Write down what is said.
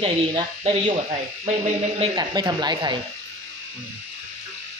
ใจดีนะไม่ไปยุ่งกับใครไม่กัดไม่ทำร้ายใคร